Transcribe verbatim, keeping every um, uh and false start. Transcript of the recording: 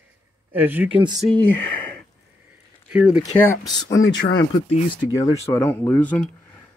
As you can see, here are the caps. Let me try and put these together so I don't lose them.